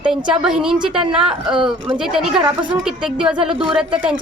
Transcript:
त्यांच्या बहिणींची त्यांना म्हणजे त्यांनी घरापासून कित्येक दिवस झालं दूर आहेत, तर त्यांच्या.